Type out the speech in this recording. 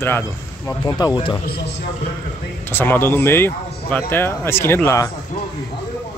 Uma ponta a outra. Transformador no meio, vai até a esquina de lá.